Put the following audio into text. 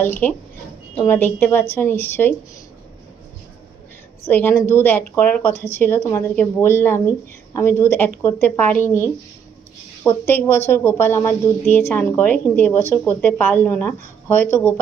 গোপালকে তোমরা দেখতে পাচ্ছ নিশ্চয়ই। তো এখানে দুধ অ্যাড করার কথা ছিল, তোমাদেরকে বললামই, আমি দুধ অ্যাড করতে পারিনি। প্রত্যেক বছর গোপাল আমার দুধ দিয়ে চান করে, কিন্তু এবছর করতে পারলো না। হয়তো গোপাল।